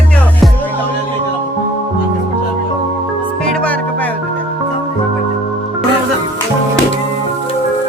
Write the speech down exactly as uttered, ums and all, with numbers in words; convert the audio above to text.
Speed बारकं पाहिजे होतं त्याला.